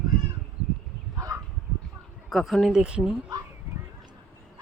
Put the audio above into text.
কখনোই দেখিনি।